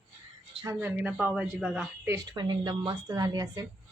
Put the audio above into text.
छान झाली ना पावभाजी बघा, टेस्ट पण एकदम मस्त झाली असेल.